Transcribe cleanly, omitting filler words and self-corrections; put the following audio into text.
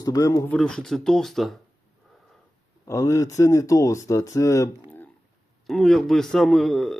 Бо я йому говорив, що це товста, але це не товста, це, ну, якби саме.